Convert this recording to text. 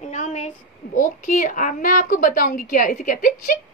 No miss. Okay, मैं आपको बताऊंगी क्या इसे कहते हैं। चिक।